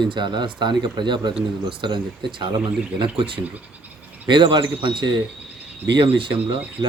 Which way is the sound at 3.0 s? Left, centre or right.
Right.